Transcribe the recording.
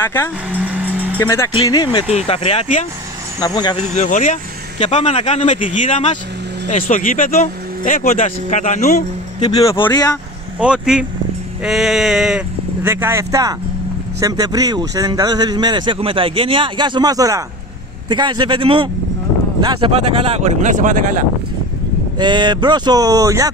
Και μετά κλείνει με τα φρεάτια, να πούμε και αυτή την πληροφορία, και πάμε να κάνουμε τη γύρα μας στο γήπεδο, έχοντας κατά νου την πληροφορία ότι 17 Σεπτεμβρίου, σε 94 μέρες έχουμε τα εγκαίνια. Γεια σου Μάστορα! Τι κάνεις, παιδί μου; Να είσαι πάντα καλά, αγόρι μου, να είσαι πάντα καλά. Μπρος ο Λιάκος.